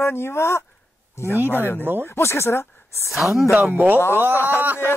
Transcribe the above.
らには、2段もあるよね。もしかしたら、 3段も。わかんねえ。